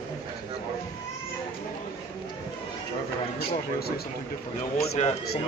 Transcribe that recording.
Drive around your body, you see something different. You would, yeah.